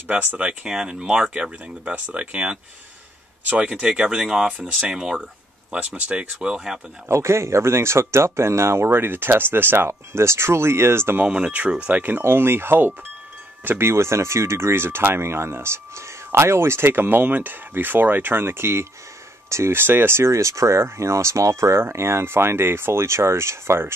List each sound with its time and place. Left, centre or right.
0.1 s speech: right
0.5 s speech: centre
7.1 s speech: right
9.8 s speech: right
11.2 s speech: right
12.2 s speech: right
21.7 s speech: right